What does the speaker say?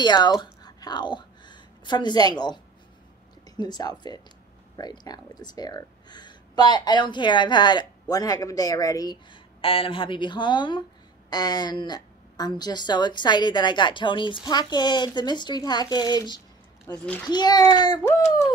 How? From this angle. In this outfit right now with this hair. But I don't care. I've had one heck of a day already. And I'm happy to be home. And I'm just so excited that I got Tony's package, the mystery package was in here. Woo!